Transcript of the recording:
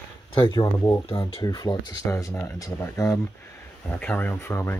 Take you on a walk down 2 flights of stairs and out into the back garden. And I'll carry on filming.